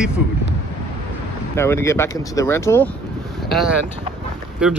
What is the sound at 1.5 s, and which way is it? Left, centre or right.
Speech, centre.